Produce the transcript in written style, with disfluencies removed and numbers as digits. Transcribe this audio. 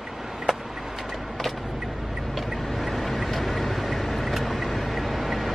(no speech)